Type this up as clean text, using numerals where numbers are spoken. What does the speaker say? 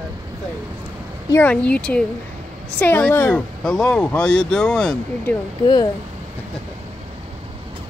You're on YouTube. Say hello. Thank you. Hello, how you doing? You're doing good.